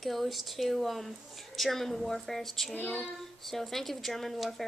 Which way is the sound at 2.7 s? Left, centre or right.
Left.